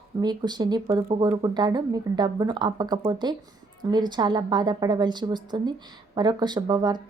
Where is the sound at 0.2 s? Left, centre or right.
Centre.